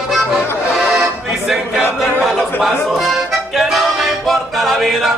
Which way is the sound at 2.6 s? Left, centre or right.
Centre.